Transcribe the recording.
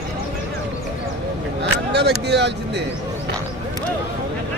ఇంకా తగ్గియాల్సిందే.